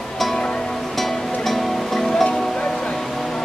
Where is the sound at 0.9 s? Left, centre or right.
Centre.